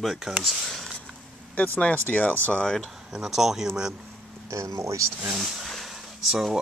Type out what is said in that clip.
Because it's nasty outside and it's all humid and moist, and so.